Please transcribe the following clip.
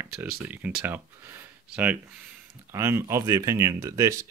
That you can tell. So I'm of the opinion that this